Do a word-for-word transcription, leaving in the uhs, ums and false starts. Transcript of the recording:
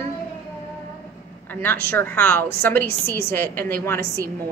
I'm not sure how. Somebody sees it and they want to see more.